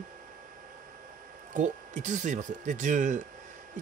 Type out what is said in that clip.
5、5つついてます。で、10、